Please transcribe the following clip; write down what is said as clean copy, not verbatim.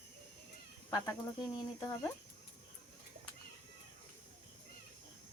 পাতাগুলোকে নিয়ে নিতে হবে।